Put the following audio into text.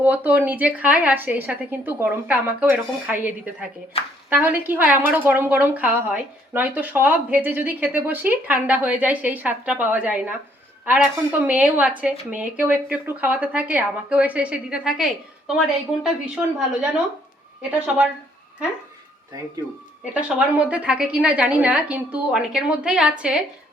ও তো নিজে খায় আর সেই সাথে কিন্তু গরমটা আমাকেও এরকম খাইয়ে দিতে থাকে। তাহলে কি হয়, আমারও গরম গরম খাওয়া হয়, নয়তো সব ভেজে যদি খেতে বসি ঠান্ডা হয়ে যায়, সেই স্বাদটা পাওয়া যায় না। আর এখন তো মেয়েও আছে, মেয়েকেও একটু একটু খাওয়াতে থাকে, আমাকেও এসে এসে দিতে থাকে। তোমার এই গুণটা ভীষণ ভালো জানো, এটা সবার, হ্যাঁ thank you. এটা সবার মধ্যে থাকে কি না জানি না, কিন্তু অনেকের মধ্যেই আছে।